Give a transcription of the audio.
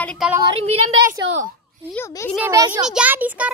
Kalau hari bilang besok. Iya, besok. Ini besok. Ini jadi sekarang.